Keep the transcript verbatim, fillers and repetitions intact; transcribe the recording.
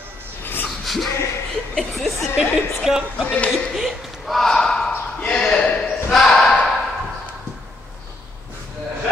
It's a serious company. Dwa, jeden, start!